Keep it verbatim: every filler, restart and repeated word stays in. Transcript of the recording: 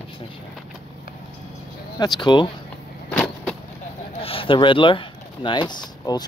That's cool. The Riddler, nice. Old.